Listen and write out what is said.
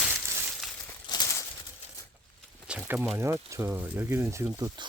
잠깐만요. 여기는 지금 또.